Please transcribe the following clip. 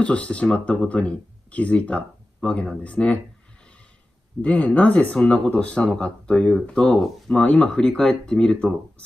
除してしまったことに気づいたわけなんですね。で、なぜそんなことをしたのかというと、まあ今振り返ってみると、